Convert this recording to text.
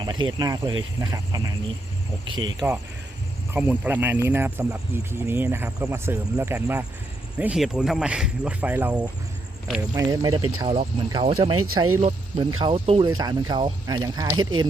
ประเทศมากเลยนะครับ ประมาณนี้โอเคก็ ข้อมูลประมาณนี้นะครับสำหรับ EP นี้นะครับ ก็มาเสริมแล้วกันว่า เหตุผลทำไม รถไฟเรา ไม่ได้เป็นชาวล็อกเหมือนเขาจะไม่ใช้รถเหมือนเขาตู้โดยสารเหมือนเขาอย่าง 5HN